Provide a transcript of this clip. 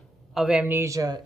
of amnesia.